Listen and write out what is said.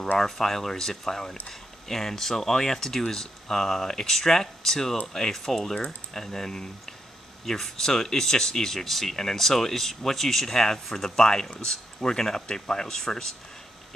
RAR file or a zip file in it. And so all you have to do is extract to a folder, and then so it's just easier to see. And then so it's what you should have for the BIOS. We're going to update BIOS first.